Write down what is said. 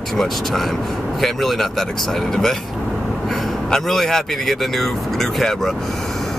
Too much time. Okay, I'm really not that excited, but I'm really happy to get a new camera.